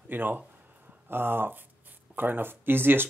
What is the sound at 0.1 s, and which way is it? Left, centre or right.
Speech, right.